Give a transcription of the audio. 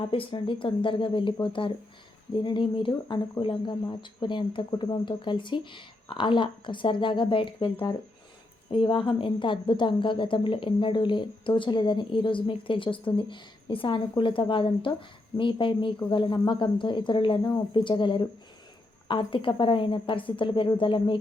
Office నుండి తొందరగా వెళ్ళిపోతారు. దీనిని మీరు అనుకూలంగా మార్చుకునేంత కుటుంబంతో కలిసి అలా సరదాగా బయటకు వెళ్తారు. వివాహం ఎంత అద్భుతంగా గతంలో ఎన్నడూ తోచలేదని ఈరోజు మీకు తెలిసొస్తుంది. మీ సానుకూలత వాదంతో, మీపై మీకు గల నమ్మకంతో ఇతరులను ఒప్పించగలరు. ఆర్థికపరమైన పరిస్థితుల పెరుగుదల.